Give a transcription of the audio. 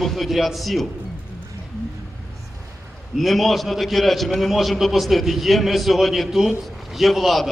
Вибухнуть ряд сіл. Не можна такі речі, ми не можемо допустити. Є ми сьогодні тут, є влада.